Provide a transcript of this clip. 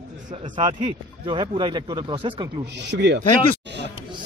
साथ ही जो है पूरा electoral process conclude हुआ। शुक्रिया, thank you.